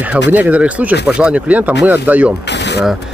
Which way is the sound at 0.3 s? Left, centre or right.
Right.